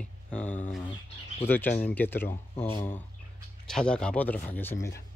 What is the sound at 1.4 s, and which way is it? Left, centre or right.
Speech, centre.